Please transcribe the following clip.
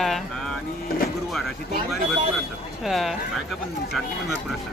आणि ही गुरुवार, अशी तीन वारी भरपूर असतात. बायका पण, साठणी पण भरपूर असतात.